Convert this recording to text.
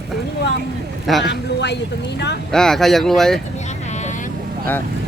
ศูนย์รวมความรวยอยู่ตรงนี้เนาะ ใครอยากรวย จะมีอาหาร อ่า